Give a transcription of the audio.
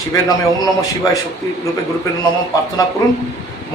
শিবের নামে ওম নমঃ শিবায় শক্তি রূপে গ্রুপের নম প্রার্থনা করুন।